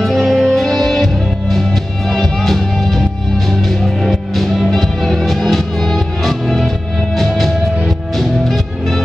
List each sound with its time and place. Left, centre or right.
0.0 s music: centre